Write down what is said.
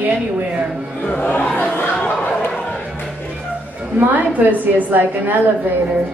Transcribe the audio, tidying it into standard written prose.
Anywhere. My pussy is like an elevator.